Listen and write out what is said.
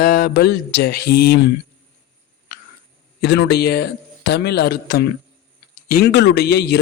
அஸாபல் ஜஹீம். இதனுடைய தமிழ் அர்த்தம், எங்களுடைய.